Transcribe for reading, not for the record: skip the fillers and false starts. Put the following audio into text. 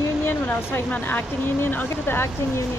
Union when I was talking about an acting union. I'll get to the acting union.